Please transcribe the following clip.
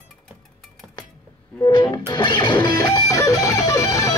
(no speech)